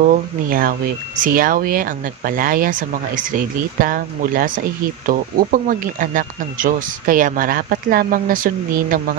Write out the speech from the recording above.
Ni Yahweh. Si Yahweh ang nagpalaya sa mga Israelita mula sa Ehipto upang maging anak ng Diyos. Kaya marapat lamang na sundin ng mga